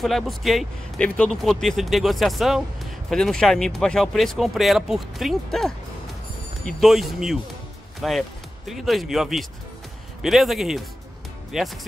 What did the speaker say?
Fui lá e busquei, teve todo um contexto de negociação, fazendo um charminho para baixar o preço, comprei ela por 32 mil na época, 32 mil à vista. Beleza, guerreiros? Essa que